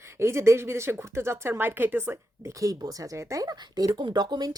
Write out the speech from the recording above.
এই যে দেশ বিদেশে ঘুরতে যাচ্ছে আর মাইর খাইতেছে, দেখেই বোঝা যায়, তাই না? তো এরকম ডকুমেন্ট।